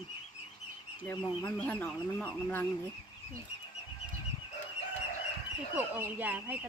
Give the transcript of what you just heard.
เดี๋ยวมองมันบ่ทันออกแล้วมันมาออกกำลังเลย ที่โคกออกยาให้กระ